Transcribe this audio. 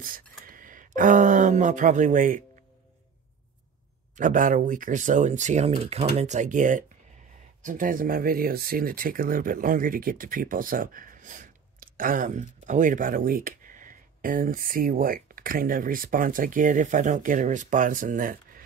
I'll probably wait about a week or so and see how many comments I get. Sometimes my videos seem to take a little bit longer to get to people, so I'll wait about a week and see what kind of response I get. If I don't get a response in that